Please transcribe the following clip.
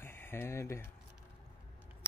Ahead.